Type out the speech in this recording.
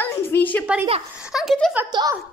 Challenge finisce in parità. Anche tu hai fatto 8.